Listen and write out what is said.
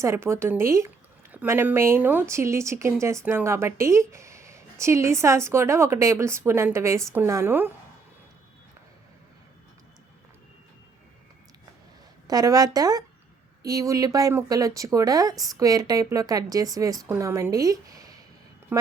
సరిపోతుంది. మనం main chilli chicken చేస్తున్నాం కాబట్టి చిల్లీ సాస్ కూడా 1 టేబుల్ స్పూన్ అంత వేసుకున్నాను. తర్వాత ఈ ఉల్లిపాయ ముక్కలు వచ్చి కూడా స్క్వేర్ టైప్లో కట్ చేసి వేసుకున్నామండి.